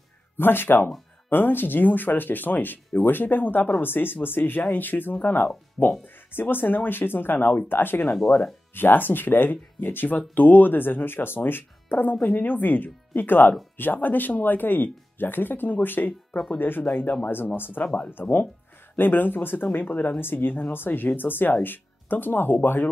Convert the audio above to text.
Mas calma, antes de irmos para as questões, eu gostaria de perguntar para você se você já é inscrito no canal. Bom, se você não é inscrito no canal e está chegando agora, já se inscreve e ativa todas as notificações para não perder nenhum vídeo. E claro, já vai deixando o like aí, já clica aqui no gostei para poder ajudar ainda mais o nosso trabalho, tá bom? Lembrando que você também poderá nos seguir nas nossas redes sociais, tanto no @.